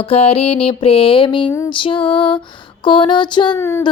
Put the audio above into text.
ఒకరిని ప్రేమించు కొనుచుందు.